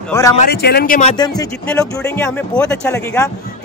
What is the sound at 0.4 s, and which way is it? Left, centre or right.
Speech, left.